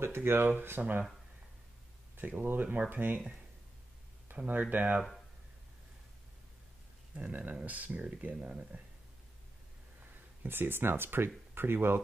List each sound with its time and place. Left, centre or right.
0.0 s speech: right
2.1 s speech: right
4.5 s speech: right
7.2 s speech: right
10.4 s speech: right